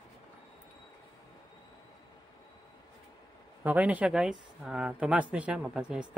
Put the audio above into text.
Okay na siya guys. Tumaas na siya. Mapansin.